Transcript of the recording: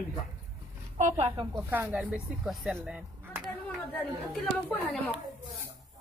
O pa kam ko kangal, mbeɗa sikko sellani. Noddani mo, noddani mo. Hakkille mo fof nane makko.